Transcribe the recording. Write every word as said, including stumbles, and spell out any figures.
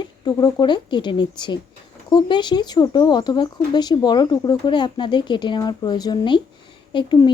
টুকরো করে কেটে নিচ্ছি। খুব বেশি ছোট অথবা খুব বেশি বড় টুকরো করে আপনাদের কেটে নেওয়ার প্রয়োজন নেই, একটু।